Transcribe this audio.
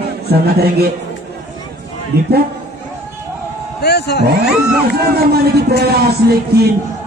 सामना करेंगे दीपक और इस बार जोरदार मारने की प्रयास, लेकिन।